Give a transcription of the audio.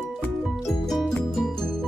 (no speech)